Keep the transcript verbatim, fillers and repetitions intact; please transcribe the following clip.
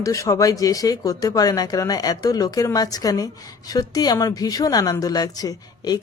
কিন্তু সবাই যে সেই করতে পারে না, কেননা এত লোকের মাঝখানে সত্যিই আমার ভীষণ আনন্দ লাগছে। এই।